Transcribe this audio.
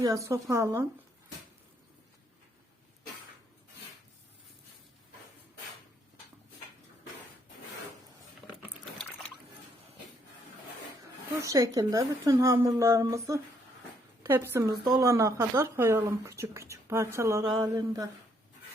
Sokalım. Bu şekilde bütün hamurlarımızı tepsimizde olana kadar koyalım küçük küçük parçalar halinde.